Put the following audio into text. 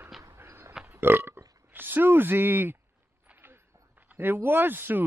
Susie! It was Susie.